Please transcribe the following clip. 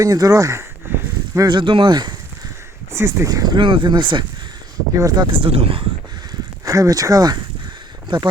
Дороги ми вже думали сісти, плюнути на все і вертатись додому. Хай би чекала та.